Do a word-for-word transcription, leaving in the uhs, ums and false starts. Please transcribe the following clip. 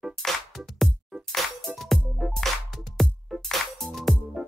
(no speech)